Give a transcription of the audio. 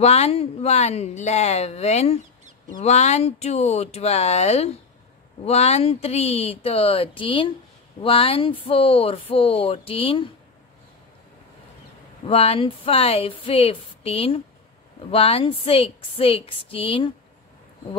1 1 11, 1 2 12, 1 3 13, 1 4 14, 1 5 15, 1 6 16.